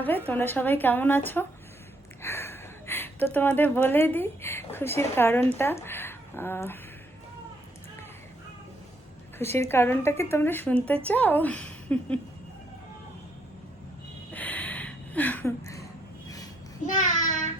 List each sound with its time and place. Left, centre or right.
0.3 s a woman's voice: centre
9.4 s a woman's voice: centre
14.3 s a sound: centre
16.8 s a child's voice: left